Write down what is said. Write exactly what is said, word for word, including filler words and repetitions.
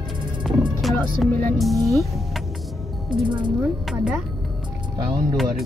Kelok sembilan ini dibangun pada tahun dua ribu.